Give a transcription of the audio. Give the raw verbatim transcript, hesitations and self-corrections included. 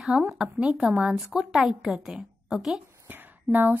हम अपने कमांड्स को टाइप करते हैं। Okay, now.